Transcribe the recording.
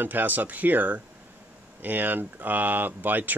Pass up here, and by